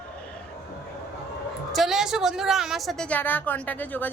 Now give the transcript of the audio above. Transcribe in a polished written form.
চলে এসো বন্ধুরা আমার সাথে যারা কন্ট্যাক্টে যোগাযোগ।